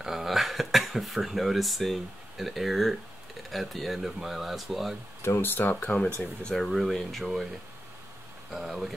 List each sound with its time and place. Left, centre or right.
0.0 s speech: centre
5.2 s speech: left
6.4 s speech: centre
8.5 s speech: centre